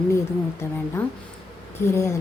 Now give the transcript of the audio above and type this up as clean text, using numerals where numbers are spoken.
எதுவும் ஊற்ற வேண்டாம். கீரை அதில்.